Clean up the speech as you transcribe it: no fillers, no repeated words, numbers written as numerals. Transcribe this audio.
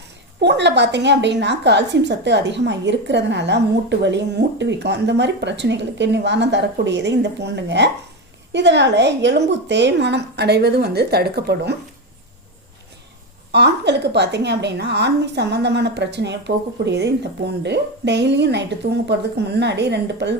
பூண்டில் பார்த்தீங்க அப்படின்னா கால்சியம் சத்து அதிகமாக இருக்கிறதுனால மூட்டு வலி, மூட்டு வீக்கம் இந்த மாதிரி பிரச்சனைகளுக்கு நிவாரணம் தரக்கூடியது இந்த பூண்டுங்க. இதனால் எலும்பு தேய்மானம் அடைவது வந்து தடுக்கப்படும். ஆண்களுக்கு பார்த்தீங்க அப்படின்னா ஆண்மை சம்பந்தமான பிரச்சனைகள் போக்கக்கூடியது இந்த பூண்டு. டெய்லியும் நைட்டு தூங்க போகிறதுக்கு முன்னாடி 2 பல்.